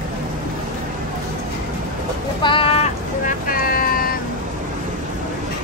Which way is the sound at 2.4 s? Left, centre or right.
Centre.